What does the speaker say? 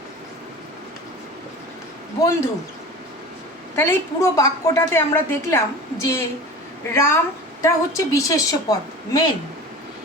বন্ধু। তাহলে এই পুরো বাক্যটাতে আমরা দেখলাম যে রামটা হচ্ছে বিশেষ্য পদ, মেন।